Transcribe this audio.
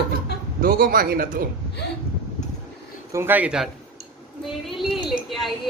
दो को मांगी ना तुम। तुम खाएगी चाट? मेरे लिए लेके आई।